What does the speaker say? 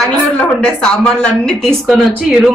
బెంగళూరులో ఉండే సామాన్లు అన్ని తీసుకొని వచ్చి ఈ రూమ్.